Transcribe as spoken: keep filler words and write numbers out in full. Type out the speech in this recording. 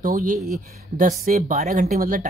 हो ये दस से बारह घंटे मतलब।